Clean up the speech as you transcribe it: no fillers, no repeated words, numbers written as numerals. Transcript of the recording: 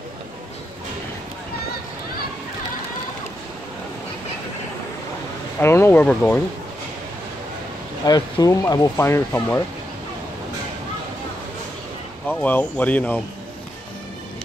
I don't know where we're going. I assume I will find it somewhere. Oh, well, what do you know?